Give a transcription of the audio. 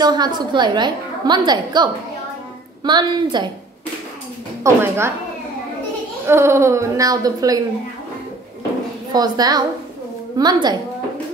Know how to play, right? Monday, go. Monday. Oh my God. Oh, now the plane falls down. Monday.